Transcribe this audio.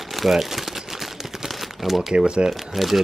But I'm okay with it.